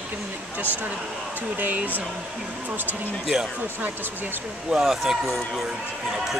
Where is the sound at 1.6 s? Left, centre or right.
Right.